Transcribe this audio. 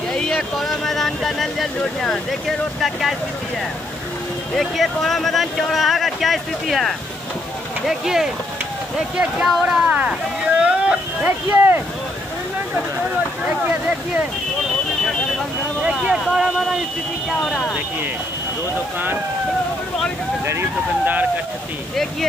यही है कौड़ा मैदान का नल जल योजना। देखिए रोड का क्या स्थिति है, देखिए कौड़ा मैदान चौराहा का क्या स्थिति है, देखिए देखिए क्या हो रहा है, देखिए देखिए देखिए देखिए कौड़ा मैदान स्थिति क्या हो रहा है। देखिए दो दुकान, गरीब दुकानदार का क्षति। देखिए।